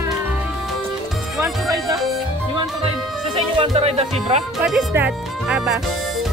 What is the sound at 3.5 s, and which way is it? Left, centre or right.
Music, centre.